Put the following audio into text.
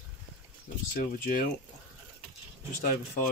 Little Silvergill, just over 5